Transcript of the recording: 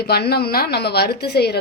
பண்ணோம்னா நம்ம வறுத்து செய்கிற